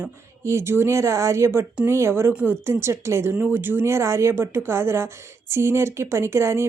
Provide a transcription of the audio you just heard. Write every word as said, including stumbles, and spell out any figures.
ఈ జూనియర్ ఆర్యభట్టుని ఎవరూ గుర్తించట్లేదు. నువ్వు జూనియర్ ఆర్యభట్టు కాదురా, సీనియర్కి పనికిరాని.